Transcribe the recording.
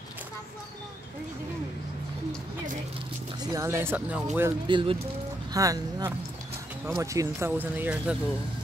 See all that something well built with hands, you know? How much in thousand years ago.